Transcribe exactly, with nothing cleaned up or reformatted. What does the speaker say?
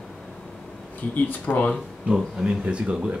He eats prawn. No, I mean, has he got good